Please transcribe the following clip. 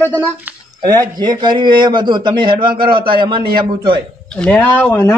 તને. અરે જે કર્યું એ બધું તમે હેડવાન કરો, અત્યારે એમાં નહીં આબુ ચોય. લે આ.